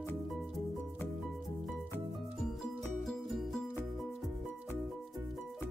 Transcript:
(no speech)